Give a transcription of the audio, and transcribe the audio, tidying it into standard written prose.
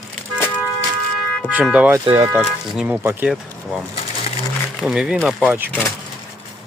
В общем, давайте я так зніму пакет вам. Ну, мівіна пачка.